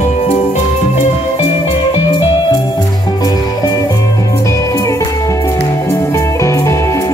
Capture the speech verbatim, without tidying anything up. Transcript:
(no speech)